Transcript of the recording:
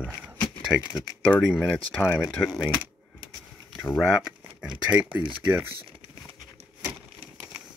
Take the 30 minutes time it took me to wrap and tape these gifts.